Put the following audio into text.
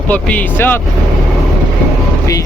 По 50.